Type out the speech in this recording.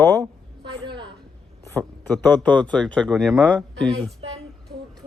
To, $5. To, czego nie ma. And I spend two